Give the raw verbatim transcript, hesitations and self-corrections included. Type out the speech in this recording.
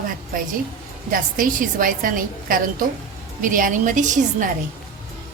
भात पाहिजे, जास्तही शिजवायचा नाही, कारण तो बिर्याणीमध्ये शिजणार आहे.